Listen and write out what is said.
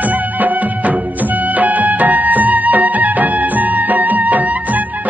(no speech)